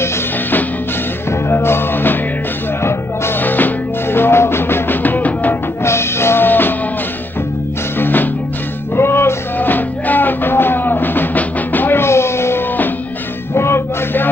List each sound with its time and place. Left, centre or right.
1.3 s music: left
3.3 s music: left
5.9 s music: left
8.0 s music: left